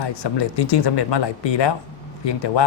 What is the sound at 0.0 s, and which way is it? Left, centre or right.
Speech, left.